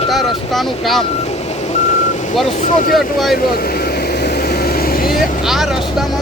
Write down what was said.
રસ્તાનું કામ વર્ષોથી અટવાયેલું હતું, જે આ રસ્તામાં.